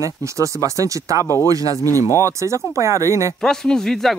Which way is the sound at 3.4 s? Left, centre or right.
Centre.